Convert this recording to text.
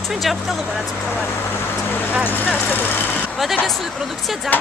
ჩვენ ჯანმრთელობა რაც მთავარია ცხოვრებაში და არსებობა. ვადაგასული პროდუქცია.